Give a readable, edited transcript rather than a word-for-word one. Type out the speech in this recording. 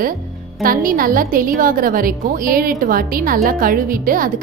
தண்ணி நல்லா தெளிவாகிற வரைக்கும் 7-8 வாட்டி நல்லா கழுவிட்டு அதுக்கு.